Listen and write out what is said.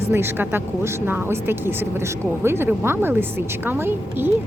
Знижка також на ось такі сир вершковий з грибами, лисичками і